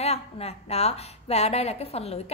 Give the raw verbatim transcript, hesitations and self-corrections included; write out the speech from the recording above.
Thấy không? Này, đó. Và ở đây là cái phần lưỡi.